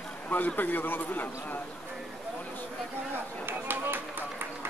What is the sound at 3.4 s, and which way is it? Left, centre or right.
Chop, right.